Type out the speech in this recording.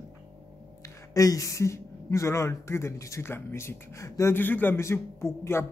Et ici, nous allons entrer dans l'industrie de la musique. Dans l'industrie de la musique, il y a